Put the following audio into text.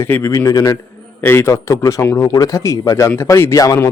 থেকেই বিভিন্ন জনের এই তথ্যগুলো সংগ্রহ করে থাকি বা জানতে পারি, দিয়ে আমার মতো।